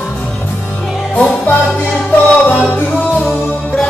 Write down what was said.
Compartir toda tu.